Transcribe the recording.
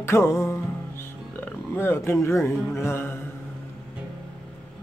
Comes that American dream life.